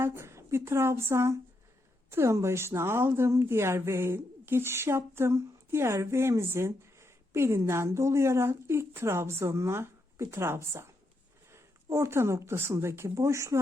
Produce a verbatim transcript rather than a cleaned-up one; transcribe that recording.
Bir trabzan, tığın başına aldım, diğer V'ye geçiş yaptım. Diğer V'mizin belinden dolayarak ilk trabzanına bir trabzan. Orta noktasındaki boşluğa.